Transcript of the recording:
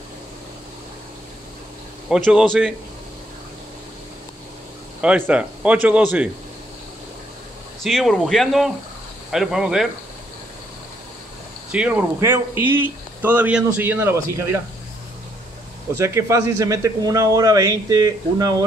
8:12. Ahí está, 8:12. Sigue burbujeando. Ahí lo podemos ver. Sigue el burbujeo y todavía no se llena la vasija, mira. O sea que fácil se mete como una hora 20, una hora.